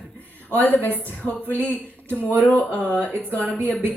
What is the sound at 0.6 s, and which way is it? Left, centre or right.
Speech, left.